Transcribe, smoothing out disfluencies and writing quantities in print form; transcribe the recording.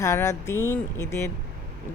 সারাদিন ঈদের।